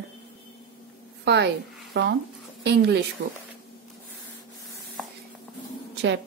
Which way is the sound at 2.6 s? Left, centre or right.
Right.